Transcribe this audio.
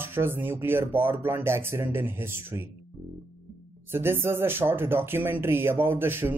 Nuclear power plant accident in history. So this was a short documentary about the